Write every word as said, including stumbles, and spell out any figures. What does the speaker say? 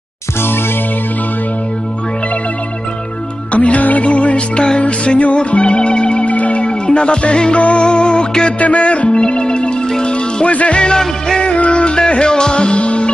A mi lado está el Señor, nada tengo que temer, pues el ángel de Jehová.